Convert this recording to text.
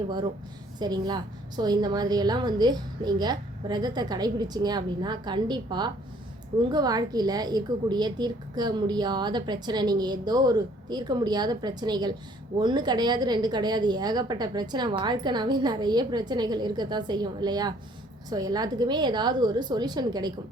வரும். சரிங்களா? ஸோ இந்த மாதிரியெல்லாம் வந்து நீங்கள் விரதத்தை கடைபிடிச்சிங்க அப்படின்னா கண்டிப்பாக உங்கள் வாழ்க்கையில் இருக்கக்கூடிய தீர்க்க முடியாத பிரச்சனை, நீங்கள் ஏதோ ஒரு தீர்க்க முடியாத பிரச்சனைகள், ஒன்று கிடையாது ரெண்டு கிடையாது, ஏகப்பட்ட பிரச்சனை, வாழ்க்கைனாவே நிறைய பிரச்சனைகள் இருக்கத்தான் செய்யும் இல்லையா? ஸோ எல்லாத்துக்குமே ஏதாவது ஒரு சொல்யூஷன் கிடைக்கும்.